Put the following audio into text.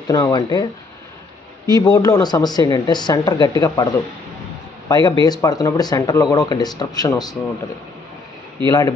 చెప్తున్నావు అంటే ఈ బోర్డులో ఉన్న సమస్య ఏంటంటే సెంటర్ గట్టిగా పడదు. పైగా బేస్ పడుతున్నప్పుడు సెంటర్లో కూడా ఒక డిస్ట్రప్షన్ వస్తూ ఉంటుంది. ఇలాంటి.